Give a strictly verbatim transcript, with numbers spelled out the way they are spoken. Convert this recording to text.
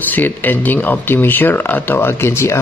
Search Engine Optimizer atau agensi.